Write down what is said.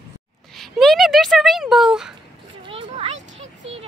Nene, there's a rainbow. There's a rainbow. I can't see.